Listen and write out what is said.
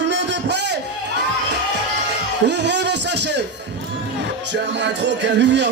Le monde est prêt? Ouvrez vos sachets. J'aimerais trop qu'elle Lumière.